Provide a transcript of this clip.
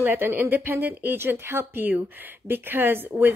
Let an independent agent help you, because with